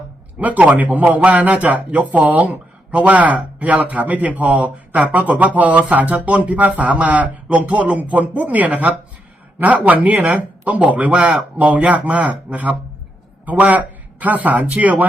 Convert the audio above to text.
เมื่อก่อนเนี่ยผมมองว่าน่าจะยกฟ้อง เพราะว่าพยานหลักฐานไม่เพียงพอ แต่ปรากฏว่าพอศาลชั้นต้นพิพากษามาลงโทษลุงพลปุ๊บเนี่ยนะครับณวันนี้นะต้องบอกเลยว่ามองยากมากนะครับ เพราะว่าถ้าศาลเชื่อว่า